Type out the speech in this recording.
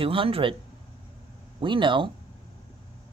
200. We know.